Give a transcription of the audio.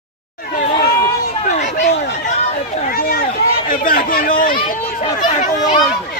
Vergonha! É vergonha! É vergonhoso! É vergonhoso!